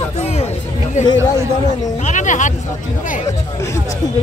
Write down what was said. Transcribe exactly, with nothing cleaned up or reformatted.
मेरा इधर है। हाथ।